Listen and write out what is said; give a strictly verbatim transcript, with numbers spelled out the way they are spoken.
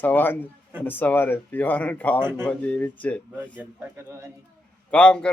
સવાર અને સવારે પીવાનું, ખાવાનું, મોજ એવી જ છે. બસ જલસા કરવાની. કામ.